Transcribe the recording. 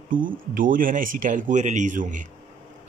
दो जो है ना एसिटाइल कोए रिलीज़ होंगे।